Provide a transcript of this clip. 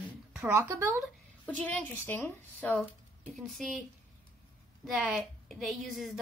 Piraka build, which is interesting. So you can see that it uses